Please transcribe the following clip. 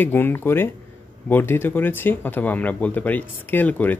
গুণ করে বর্ধিত করেছি, অথবা আমরা বলতে পারি স্কেল করেছি।